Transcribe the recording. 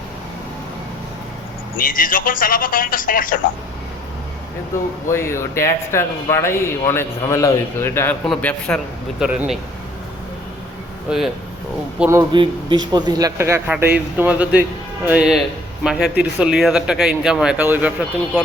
নিজে যখন চালাবো তখন তো সমস্যা না। কিন্তু ওই ট্যাক্সটা বাড়াই অনেক ঝামেলা হইতো, এটা আর কোনো ব্যবসার ভিতরে নেই। ওই 15, 20, 25 লাখ টাকা খাটাই তোমার যদি ওই মাসে 30-40 হাজার টাকা ইনকাম হয়, তা ওই ব্যবসা তুমি করো।